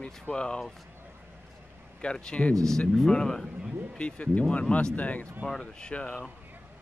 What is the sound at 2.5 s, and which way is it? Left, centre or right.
Speech, centre.